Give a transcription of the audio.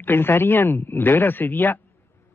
Pensarían, de veras sería